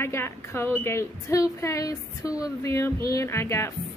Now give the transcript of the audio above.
I got Colgate toothpaste, two of them, and I got